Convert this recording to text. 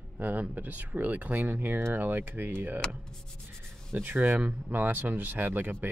But it's really clean in here. I like the trim. My last one just had like a